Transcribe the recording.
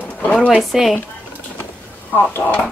What do I say? Hot dog.